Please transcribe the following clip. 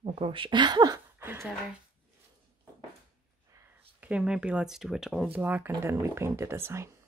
Oh gosh. Whichever. Okay, maybe let's do it all black and then we paint the design.